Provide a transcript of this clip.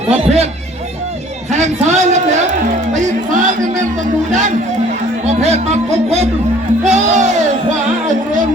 ประเภท แทงซ้ายแหลมๆตีนซ้ายแน่นๆต้องดูแดง ประเภทหมัดคมๆโอ้ ขวาเอาโดน.